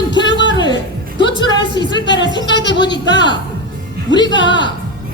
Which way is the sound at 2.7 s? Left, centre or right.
Centre.